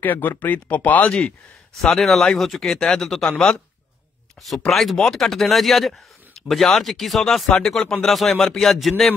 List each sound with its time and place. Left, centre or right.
0.0 s speech: left
1.8 s speech: centre